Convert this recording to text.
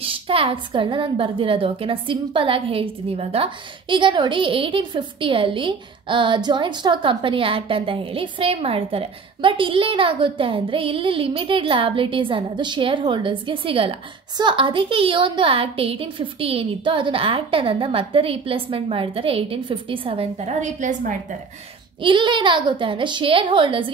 ಇಷ್ಟ ಆ್ಯಕ್ಟ್ಸ್ಗಳನ್ನ ನಾನು ಬರ್ದಿರೋದು, ಓಕೆನಾ? ಸಿಂಪಲ್ ಆಗಿ ಹೇಳ್ತೀನಿ ಇವಾಗ. ಈಗ ನೋಡಿ, 1850ಯಲ್ಲಿ joint stock company act ಅಂತ ಹೇಳಿ ಫ್ರೇಮ್ ಮಾಡ್ತಾರೆ. ಬಟ್ ಇಲ್ಲೇನಾಗುತ್ತೆ ಅಂದರೆ, ಇಲ್ಲಿ ಲಿಮಿಟೆಡ್ ಲಯಬಿಲಿಟೀಸ್ ಅನ್ನೋದು ಶೇರ್ ಹೋಲ್ಡರ್ಸ್ಗೆ ಸಿಗಲ್ಲ. ಸೊ ಅದಕ್ಕೆ ಈ ಒಂದು ಆ್ಯಕ್ಟ್ 1850 ಏನಿತ್ತು ಅದನ್ನು ಆ್ಯಕ್ಟ್ ಅನ್ನೋದನ್ನ ಮತ್ತೆ ರೀಪ್ಲೇಸ್ಮೆಂಟ್ ಮಾಡ್ತಾರೆ, 1857 ಥರ ರೀಪ್ಲೇಸ್ ಮಾಡ್ತಾರೆ. ಇಲ್ಲೇನಾಗುತ್ತೆ ಅಂದರೆ ಶೇರ್ ಹೋಲ್ಡರ್ಸ್ಗೆ.